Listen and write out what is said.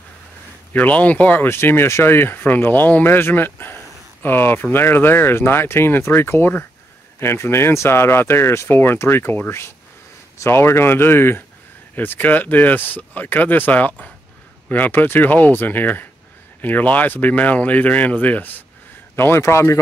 Your long part, which Jimmy will show you, from the long measurement, from there to there is 19 3/4, and from the inside right there is 4 3/4. So all we're going to do is cut this out. We're going to put two holes in here, and your lights will be mounted on either end of this. The only problem you're